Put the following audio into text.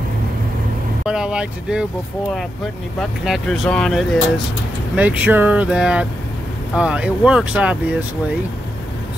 What I like to do before I put any butt connectors on it is make sure that it works, obviously.